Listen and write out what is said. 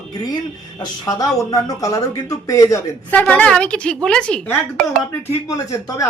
Green, সাদা, অন্যান্য কালারেও কিন্তু পেয়ে যাবেন। স্যার, মানে আমি কি ঠিক বলেছি? একদম আপনি ঠিক বলেছেন। তবে